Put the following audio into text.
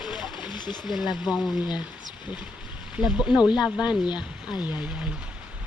This is the Lavonia. It's pretty. No, Lavania. Ay, ay, ay.